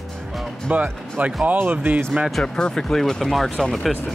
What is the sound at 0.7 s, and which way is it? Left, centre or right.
Speech, right.